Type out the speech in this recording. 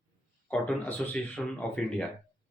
Cotton Association of India.